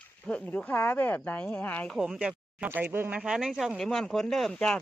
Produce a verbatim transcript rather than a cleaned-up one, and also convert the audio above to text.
ผึ้งยูคาแบบไหนให้หายขมจะไปเบิ่งนะคะ ในช่องยายม่วนคนเดิมจ้า